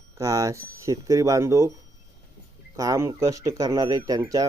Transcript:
का शेतकरी बांधव काम कष्ट करणारे त्यांच्या.